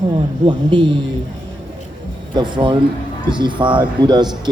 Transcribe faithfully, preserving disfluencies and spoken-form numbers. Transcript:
รหวังดี The front you see five Buddhas.